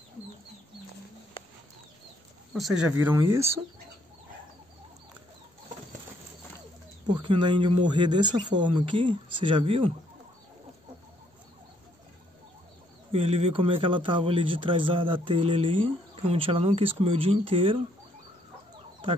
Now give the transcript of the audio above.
Vocês já viram isso? O porquinho da Índia morrer dessa forma aqui, você já viu? E ele vê como é que ela tava ali de trás da telha ali, que onde ela não quis comer o dia inteiro. Tá.